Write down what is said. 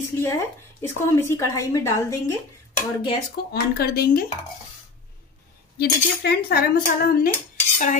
लिया है, इसको हम इसी कढ़ाई में डाल देंगे और गैस को ऑन कर देंगे। ये देखिए फ्रेंड, सारा मसाला हमने कढ़ाई